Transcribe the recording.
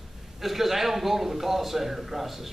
It's because I don't go to the call center across the